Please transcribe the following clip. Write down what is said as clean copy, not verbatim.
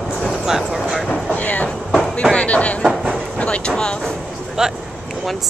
The platform part. Yeah, we blended in. We're like 12. But once